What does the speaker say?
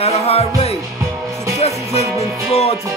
At a high rate. Successes has been flawed to